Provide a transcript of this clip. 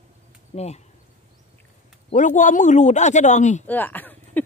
นี่ โอ้ แล้วกูเอามือลูดเอาจะดอกนี่ เออ